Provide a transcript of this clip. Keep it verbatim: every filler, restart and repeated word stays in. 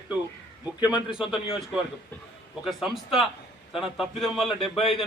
ముఖ్యమంత్రి సొంత నియోజకవర్గం. ఒక సంస్థ తన తప్పిదం వల్ల డెబ్బై ఐదు.